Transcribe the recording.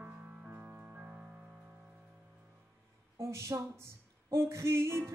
On chante, on crie.